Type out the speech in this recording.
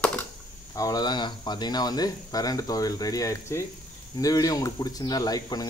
அவ்வளோதாங்க. பார்த்தீங்கன்னா வந்து பிரண்டை துவையல் ரெடி ஆயிடுச்சு. இந்த வீடியோ உங்களுக்கு பிடிச்சிருந்தா லைக் பண்ணுங்கள்.